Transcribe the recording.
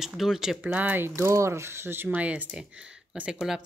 Dulce plai, dor și ce mai este. Asta e cu lapte.